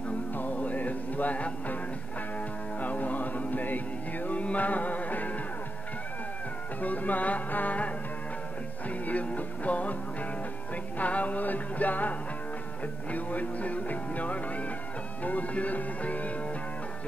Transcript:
I'm always laughing. I wanna make you mine. Close my eyes and see you before me. Think I would die if you were to ignore me. Fools should see.